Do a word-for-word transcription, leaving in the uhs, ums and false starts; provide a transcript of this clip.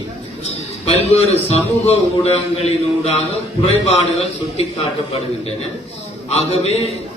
பல்வேறு சமூக ஊடகங்களினூடாக குறைபாடுகள் சுட்டிக்காட்டப்படுகின்றன. ஆகவே.